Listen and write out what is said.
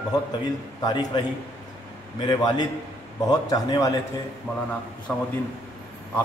बहुत तवील तारीख़ रही। मेरे वालिद बहुत चाहने वाले थे मौलाना हुसामुद्दीन।